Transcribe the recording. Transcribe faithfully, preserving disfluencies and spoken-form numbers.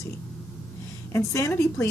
Insanity pleas.